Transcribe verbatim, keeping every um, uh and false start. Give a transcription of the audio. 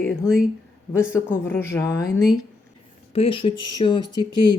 Високоврожайний. Пишуть, що стійкий.